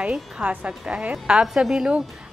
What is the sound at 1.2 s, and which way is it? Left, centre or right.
Speech, centre.